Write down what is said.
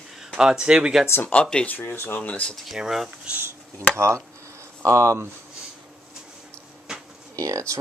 Today we got some updates for you, so I'm going to set the camera up so we can talk. Yeah, it's